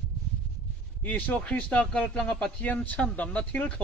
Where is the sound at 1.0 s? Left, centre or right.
Left.